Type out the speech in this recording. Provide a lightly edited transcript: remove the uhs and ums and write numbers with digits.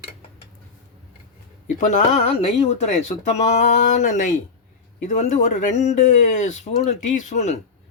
இப்போ நான் நெய் ஊற்றுறேன், சுத்தமான நெய். இது வந்து ஒரு 2 ஸ்பூனு, டீஸ்பூனு.